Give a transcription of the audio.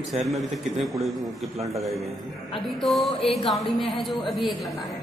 शहर में अभी तक कितने कूड़े के प्लांट लगाए गए हैं? अभी तो एक गांवड़ी में है जो अभी एक लगा है।